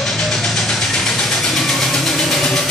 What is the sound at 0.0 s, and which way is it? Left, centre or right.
Vehicle, centre.